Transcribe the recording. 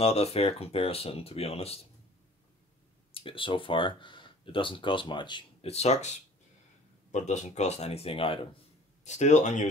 Not a fair comparison, to be honest. So far, it doesn't cost much. It sucks, but it doesn't cost anything either. Still unusable.